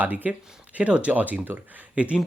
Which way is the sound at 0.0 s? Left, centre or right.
Right.